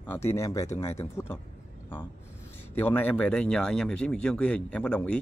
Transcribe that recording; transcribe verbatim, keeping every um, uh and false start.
À, tin em về từng ngày từng phút rồi. Đó. Thì hôm nay em về đây nhờ anh em hiệp sĩ Bình Dương ghi hình, em có đồng ý?